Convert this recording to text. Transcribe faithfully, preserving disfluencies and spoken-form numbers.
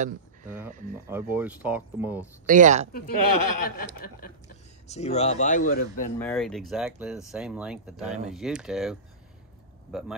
Yeah, I've always talked the most. Yeah. See, Rob, I would have been married exactly the same length of time Yeah. as you two, but my